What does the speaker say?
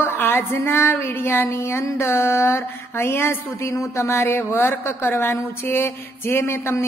આજના વિડિયાની અંદર અહીંયા સુધીનું તમારે વર્ક કરવાનું છે, જે મેં તમને.